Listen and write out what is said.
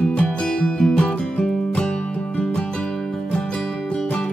(no speech)